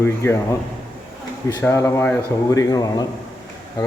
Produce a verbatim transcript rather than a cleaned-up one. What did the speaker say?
ഉപയോഗിക്കുകയാണ്. വിശാലമായ സൗകര്യങ്ങളാണ്.